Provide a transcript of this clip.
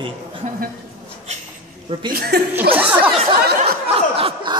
Repeat.